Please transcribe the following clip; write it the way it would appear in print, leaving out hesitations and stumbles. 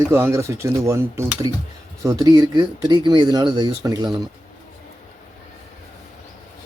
இதுக்கு வாங்குற சுவிட்ச் வந்து 1 2 3. ஸோ 3 இருக்குது. 3க்குமே எதுனாலும் இதை யூஸ் பண்ணிக்கலாம் நம்ம.